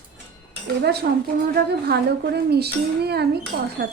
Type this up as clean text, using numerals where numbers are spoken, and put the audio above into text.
এবার সম্পূর্ণটাকে ভালো করে মিশিয়ে নিয়ে আমি কষাতে।